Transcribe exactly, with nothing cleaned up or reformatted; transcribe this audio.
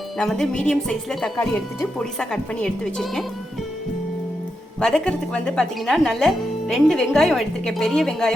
நான் வந்து மீடியம் சைஸில் தக்காளி எடுத்துகிட்டு பொடிசாக கட் பண்ணி எடுத்து வச்சுருக்கேன். வதக்கிறதுக்கு வந்து பார்த்திங்கன்னா நல்ல ரெண்டு வெங்காயம் எடுத்திருக்கேன், பெரிய வெங்காயம்.